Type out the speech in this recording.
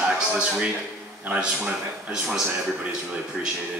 Acts this week, and I just want to say everybody's really appreciated.